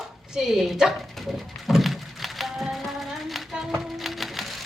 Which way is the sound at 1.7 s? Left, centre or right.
Centre.